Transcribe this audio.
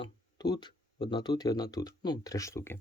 Тут, одна тут і одна тут. Ну, три штуки.